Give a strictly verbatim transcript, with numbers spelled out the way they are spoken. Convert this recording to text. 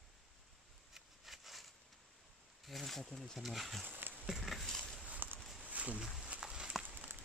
Meron pa ito sa marka. Ito na.